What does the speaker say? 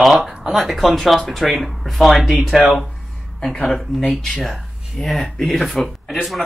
Dark. I like the contrast between refined detail and kind of nature. Yeah, beautiful. I just want to